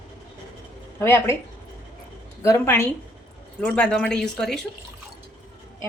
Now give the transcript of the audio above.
હવે આપણે ગરમ પાણી લોટ બાંધવા માટે યુઝ કરીશું.